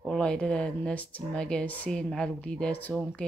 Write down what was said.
والله الا الناس تما جالسين مع وليداتهم.